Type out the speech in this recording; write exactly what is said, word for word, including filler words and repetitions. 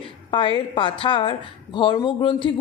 পায়ের পাতার ঘর্মগ্রন্থি।